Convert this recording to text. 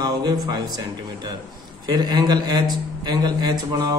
बनाओगे 5 सेंटीमीटर। फिर angle H बनाओ।